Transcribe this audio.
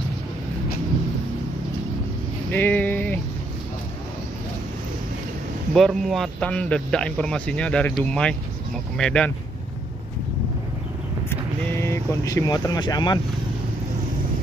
Ini bermuatan dedak informasinya dari Dumai mau ke Medan. Ini kondisi muatan masih aman.